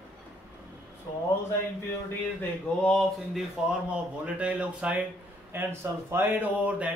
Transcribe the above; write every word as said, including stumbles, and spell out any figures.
So all the impurities, they go off in the form of volatile oxide and sulfide ore that.